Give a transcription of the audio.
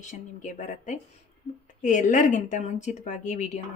ನಿಮಗೆ ಬರುತ್ತೆ. ಎಲ್ಲರಿಗಿಂತ ಮುಂಚಿತವಾಗಿ ವಿಡಿಯೋ.